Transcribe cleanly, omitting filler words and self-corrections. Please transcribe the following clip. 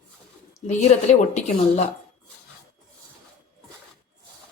இந்த ஈரத்திலே ஒட்டிக்கணும் நல்லா.